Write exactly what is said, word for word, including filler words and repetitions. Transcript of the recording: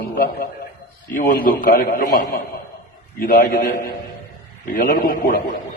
ಅಂತ ಈ ಒಂದು ಕಾರ್ಯಕ್ರಮ ಇದಾಗಿದೆ. ಎಲ್ಲರಿಗೂ ಕೂಡ.